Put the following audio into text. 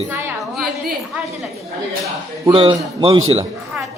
नाही अहो, आम्ही हळदीला गेलो. कुठं? मविशीला? हा.